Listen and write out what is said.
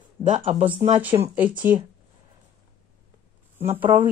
Да, обозначим эти направления.